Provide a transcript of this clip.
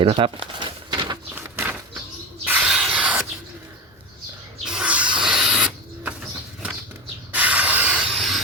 นะครับ